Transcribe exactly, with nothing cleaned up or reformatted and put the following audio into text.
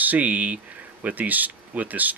C with these with the